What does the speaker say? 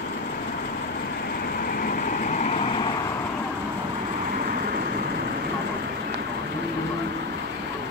(no speech)